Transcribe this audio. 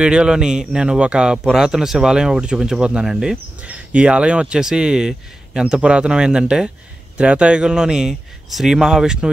వీడియోలోని నేను ఒక పురాతన శివాలయం ఒకటి చూపించబోతున్నానండి. ఈ ఆలయం వచ్చేసి ఎంత పురాతనమైందంటే త్రేతాయుగంలోని శ్రీ మహావిష్ణువు.